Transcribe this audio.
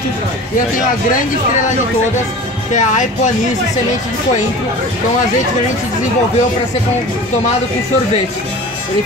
E eu tenho a grande estrela de todas, que é a Aipo Anis de semente de coentro, que é um azeite que a gente desenvolveu para ser tomado com sorvete. Ele